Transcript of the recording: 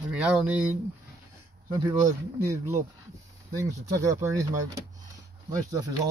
I mean, I don't need, some people have need little things to tuck it up underneath. My stuff is all.